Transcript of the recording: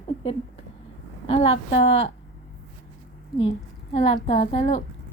เอาหลับต่อ นี่เอาหลับต่อซะลูก